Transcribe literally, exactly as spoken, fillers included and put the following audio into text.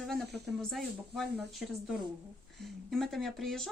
Живе напроти музею буквально через дорогу. І ми там я приїжджала.